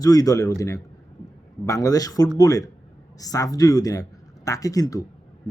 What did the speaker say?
জয়ী দলের অধিনায়ক, বাংলাদেশ ফুটবলের সাফজয়ী অধিনায়ক, তাকে কিন্তু